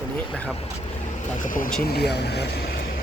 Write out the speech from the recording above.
ตัวนี้นะครับ ฝากระโปรงชิ้นเดียวนะครับ